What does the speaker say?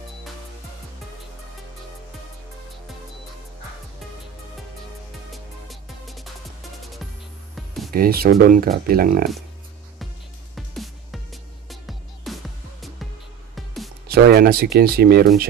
Okay, so don't copy lang natin. So ayan, as you can see, meron siya.